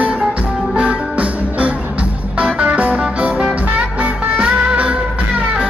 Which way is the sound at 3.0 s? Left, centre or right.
Right.